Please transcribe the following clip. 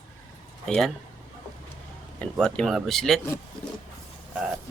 Ayan. Yan po ating mga bracelet. At